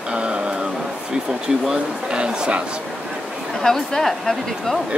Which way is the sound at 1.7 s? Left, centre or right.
Centre.